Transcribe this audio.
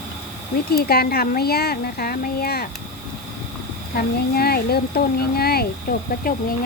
วิธีการทำไม่ยากนะคะ ไม่ยาก ทำง่ายๆ เริ่มต้นง่ายๆ จบก็จบง่ายๆ